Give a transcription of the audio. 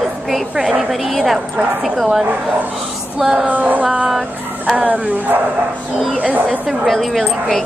It's great for anybody that likes to go on slow walks. He is just a really, really great